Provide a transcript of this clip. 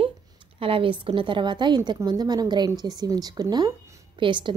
అలా వేసుకున్న తర్వాత ఇంతకుముందు మనం గ్రైండ్ చేసి ఉంచుకున్న పేస్ట్.